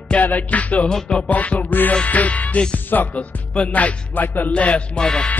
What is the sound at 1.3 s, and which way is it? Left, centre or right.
Music, left.